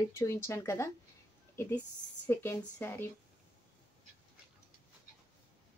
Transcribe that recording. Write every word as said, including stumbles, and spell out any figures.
చూపించాను కదా, ఇది సెకండ్ శారీ.